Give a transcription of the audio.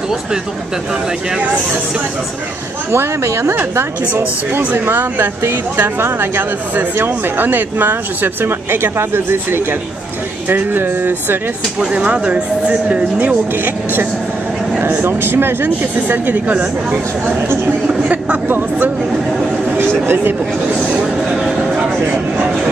Grosse maison datant de la guerre de sécession, c'est ça? Ouais, ben il y en a là-dedans qui sont supposément datées d'avant la guerre de sécession, mais honnêtement, je suis absolument incapable de dire c'est lesquelles. Elle serait supposément d'un style néo-grec. Donc j'imagine que c'est celle qui a des colonnes. À part ça, je sais pas.